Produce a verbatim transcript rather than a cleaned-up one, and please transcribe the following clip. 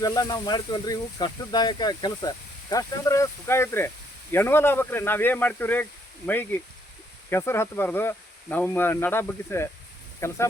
ಇವೆಲ್ಲ ನಾವು ಮಾಡ್ತೀವಲ್ರಿ, ಇವು ಕಷ್ಟದಾಯಕ ಕೆಲಸ. ಕಷ್ಟ ಅಂದ್ರೆ ಸುಖ ಐತ್ರಿ, ಎಣ್ವಲ್ ಆಗ್ಬೇಕ್ರಿ. ನಾವೇನು ಮಾಡ್ತೀವ್ರಿ, ಮೈಗೆ ಕೆಸರು ಹತ್ತಬಾರ್ದು, ನಾವು ಮ- ನಡ ಬಗ್ಗಿಸ ಕೆಲಸ.